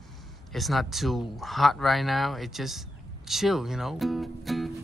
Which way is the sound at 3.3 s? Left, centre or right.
Centre.